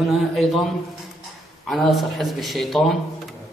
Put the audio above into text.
هنا أيضا عناصر حزب الشيطان.